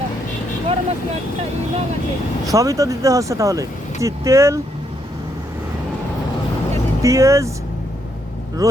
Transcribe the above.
গরম মশলা আছে। সবই তো দিতে হচ্ছে তাহলে। তেল, পেঁয়াজ।